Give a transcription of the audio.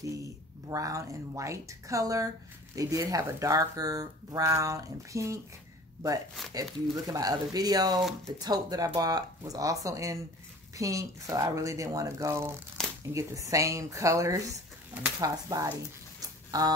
The brown and white color. They did have a darker brown and pink, but if you look at my other video, the tote that I bought was also in pink, so I really didn't want to go and get the same colors on the crossbody.